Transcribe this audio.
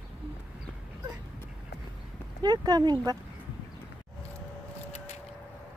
They're coming back.